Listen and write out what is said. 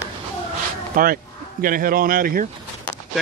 All right, I'm going to head on out of here.